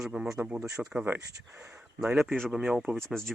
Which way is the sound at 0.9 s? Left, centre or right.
Right.